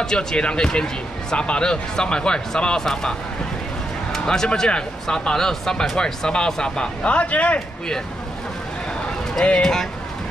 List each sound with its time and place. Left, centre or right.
0.0 s speech: centre
4.3 s speech: centre
7.0 s speech: left
9.4 s speech: centre